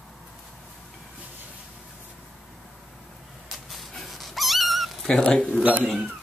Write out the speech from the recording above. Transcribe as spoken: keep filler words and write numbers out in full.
They're like running.